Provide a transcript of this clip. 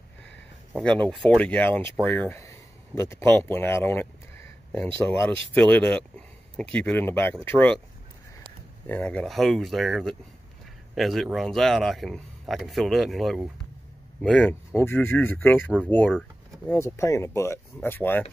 I've got an old 40-gallon sprayer that the pump went out on it, and so I just fill it up and keep it in the back of the truck. And I've got a hose there that as it runs out, I can fill it up. And you're like, well, man, why don't you just use the customer's water? Well, it's a pain in the butt. That's why.